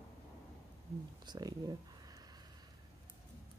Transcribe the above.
सही है।